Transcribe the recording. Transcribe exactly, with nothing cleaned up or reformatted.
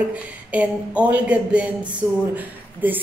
And Olga Bentzur, the